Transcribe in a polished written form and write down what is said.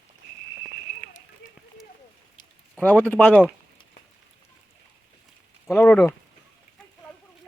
খোলা বলতে তো পা দাও, খোলা রোডো।